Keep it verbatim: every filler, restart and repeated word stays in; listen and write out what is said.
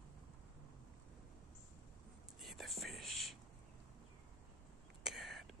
Eat the fish. Good.